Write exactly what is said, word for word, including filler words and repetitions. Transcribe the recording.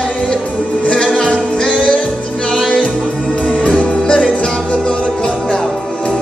And I can't deny it. Many times I thought of cutting out.